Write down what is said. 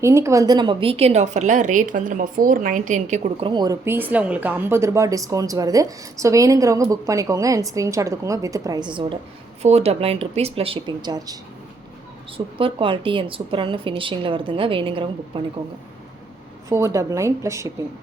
இன்றைக்கி வந்து நம்ம வீக்கெண்ட் ஆஃபரில் ரேட் வந்து நம்ம 499க்கே கொடுக்குறோம். ஒரு பீஸில் உங்களுக்கு 50 ரூபாய் டிஸ்கவுண்ட்ஸ் வருது. ஸோ வேணுங்கிறவங்க புக் பண்ணிக்கோங்க அண்ட் ஸ்க்ரீன்ஷாட் எடுத்துக்கோங்க with ப்ரைஸஸோட. ₹499 plus shipping charge. Super quality and சூப்பரான ஃபினிஷிங்கில் வருதுங்க. வேணுங்கிறவங்க புக் பண்ணிக்கோங்க. 499 plus shipping.